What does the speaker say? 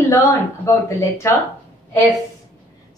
Learn about the letter S.